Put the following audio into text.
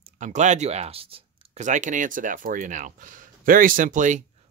I'm glad you asked, because I can answer that for you now. Very simply,